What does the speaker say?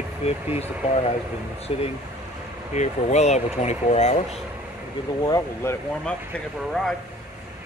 50s. The car has been sitting here for well over 24 hours. We'll give it a whirl. We'll let it warm up and take it for a ride.